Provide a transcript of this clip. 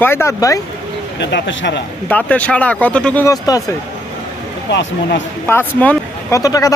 কয় দাঁত ভাই? এটা দাঁতে সারা। দাঁতে সাড়া। কতটুকু গোস্ত আছে? 5 মণ আছে। 5 মণ। কত টাকা?